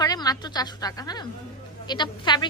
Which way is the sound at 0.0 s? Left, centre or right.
Centre.